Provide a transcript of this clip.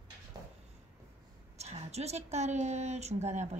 자주 색깔을 중간에 한번.